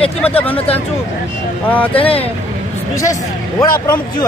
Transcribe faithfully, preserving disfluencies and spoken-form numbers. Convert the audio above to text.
यति मात्रै भन्न चाहन्छु, चाहिँ विशेष वडा प्रमुखज्यू।